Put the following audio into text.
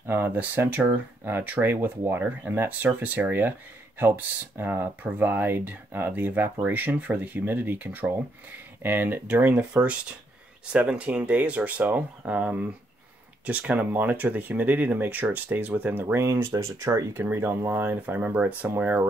the center tray with water, and that surface area helps provide the evaporation for the humidity control. And during the first 17 days or so, just kind of monitor the humidity to make sure it stays within the range. There's a chart you can read online. If I remember it somewhere.